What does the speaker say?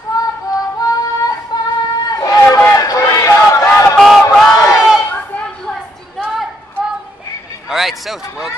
All right, so it's World